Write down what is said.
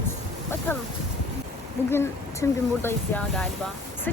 Bakalım. Bugün tüm gün buradayız ya galiba.